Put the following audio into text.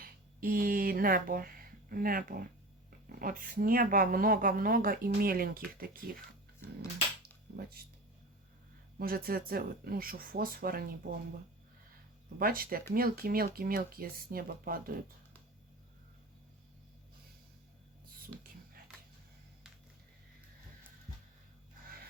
І небо. Небо. От с неба много-много і меленьких таких. Бачите? Може, це ну, що фосфорні бомби. Ви бачите, як мелкі-мелкі-мелкі з неба падають. Суки, блядь.